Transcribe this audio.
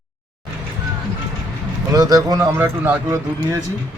বন্ধুরা দেখুন, আমরা একটু নারকেলের দুধ নিয়েছি।